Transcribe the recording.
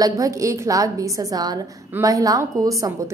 लगभग 1,20,000 महिलाओं को संबोधित।